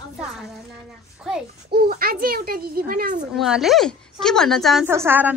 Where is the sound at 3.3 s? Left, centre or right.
Centre.